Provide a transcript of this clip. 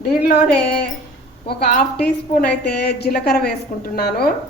దీనిలోనే ఒక half tea spoon అయితే జీలకర్ర వేసుకుంటున్నాను.